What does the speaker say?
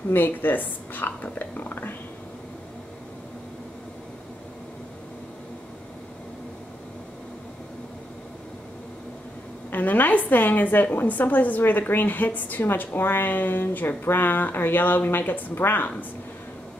Make this pop a bit more. And the nice thing is that in some places where the green hits too much orange or brown or yellow, we might get some browns.